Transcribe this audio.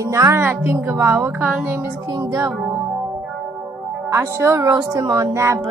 Now that I think about it, what kind of name is King Devil? I should roast him on that, but.